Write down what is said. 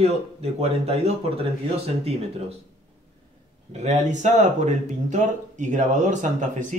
De 42 por 32 centímetros, realizada por el pintor y grabador santafesino.